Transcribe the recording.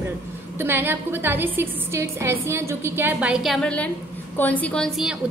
तो मैंने आपको बता दी 6 स्टेट्स ऐसी हैं जो कि क्या है, बाई कैमरल है। कौन सी कौन सी हैं?